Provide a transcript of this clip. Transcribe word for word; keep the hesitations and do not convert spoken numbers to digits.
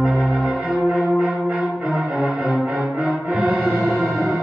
(no speech)